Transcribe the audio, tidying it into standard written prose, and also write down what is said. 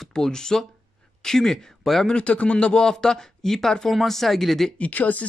Futbolcusu. Kimi Bayern Münih takımında bu hafta iyi performans sergiledi. 2 asist.